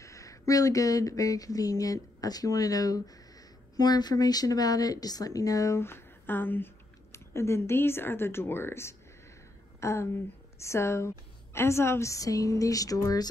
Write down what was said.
Really good, very convenient. If you want to know more information about it, just let me know. And then these are the drawers. So as I was saying, these drawers